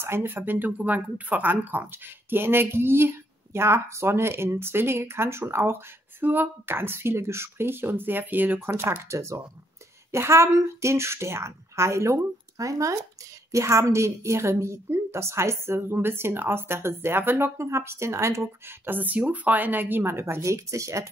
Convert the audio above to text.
Eine Verbindung, wo man gut vorankommt. Die Energie, ja, Sonne in Zwillinge kann schon auch für ganz viele Gespräche und sehr viele Kontakte sorgen. Wir haben den Stern, Heilung einmal. Wir haben den Eremiten, das heißt so ein bisschen aus der Reserve locken, habe ich den Eindruck, das ist Jungfrau-Energie, man überlegt sich etwas.